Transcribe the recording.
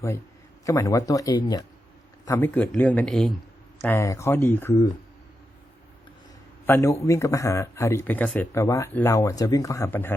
ด้วย ก็หมายถึงว่าตัวเองเนี่ย ทำให้เกิดเรื่องนั้นเอง แต่ข้อดีคือ ตนุวิ่งเข้ามาหาอริเป็นเกษตรแปลว่าเราจะวิ่งเข้าหาปัญหา